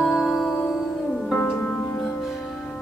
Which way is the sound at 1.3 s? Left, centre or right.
Left.